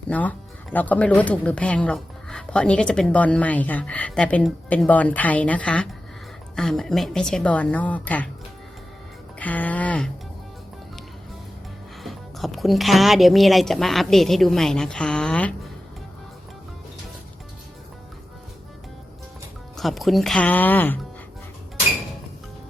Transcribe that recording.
เนาะเราก็ไม่รู้ว่าถูกหรือแพงหรอก เพราะนี้ก็จะเป็นบอลใหม่ค่ะ แต่เป็นบอลไทยนะคะ ไม่ใช่บอลนอกค่ะ ค่ะ ขอบคุณค่ะ เดี๋ยวมีอะไรจะมาอัปเดตให้ดูใหม่นะคะ ขอบคุณค่ะ